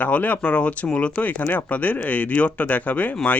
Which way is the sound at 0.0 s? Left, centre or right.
Left.